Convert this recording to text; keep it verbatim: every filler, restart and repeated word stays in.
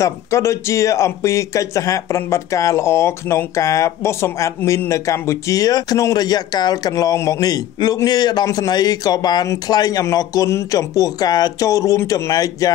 ក៏ដូចជាអំពីកិច្ចសហប្រតិបត្តិការល្អក្នុងការបោសសម្អាតមីននៅកម្ពុជាក្នុងរយៈកាលកន្លងមកនេះ។ លោកនាយឧត្តមសេនីយ៍ក៏បានថ្លែងអំណរគុណចំពោះការចូលរួមចំណែកយ៉ាង